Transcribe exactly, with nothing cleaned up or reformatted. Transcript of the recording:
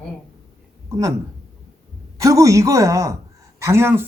끝났네. 결국 이거야. 방향.